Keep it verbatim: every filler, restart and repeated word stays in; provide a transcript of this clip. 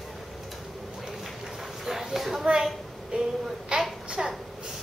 เดี๋ยวเดี๋ยวเอาใหม่ action.